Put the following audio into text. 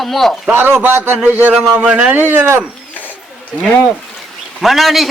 મો. તારો બા તને શરમ આવે, મને નહીં શરમ. હું મને નહીં.